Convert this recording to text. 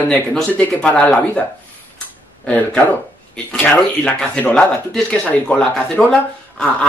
Que no se tiene que parar la vida. Claro, y la cacerolada. Tú tienes que salir con la cacerola a